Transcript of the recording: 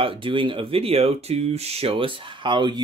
Doing a video to show us how